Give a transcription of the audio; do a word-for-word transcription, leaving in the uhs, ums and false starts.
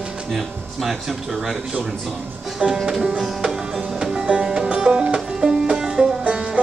Yeah, it's my attempt to write a children's song.